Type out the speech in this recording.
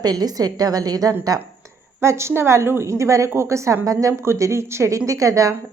పెళ్ళి సెట్ అవ్వలేదంట. వచ్చిన వాళ్ళు ఇదివరకు ఒక సంబంధం కుదిరి చెడింది కదా.